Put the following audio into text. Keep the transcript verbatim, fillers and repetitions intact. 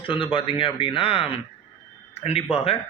வந்து பார்த்தீங்க அப்படின்னா கண்டிப்பாக.